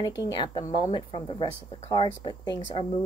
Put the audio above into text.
Panicking at the moment from the rest of the cards, but things are moving.